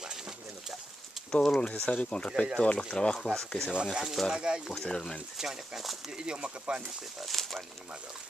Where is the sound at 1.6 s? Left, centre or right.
Left.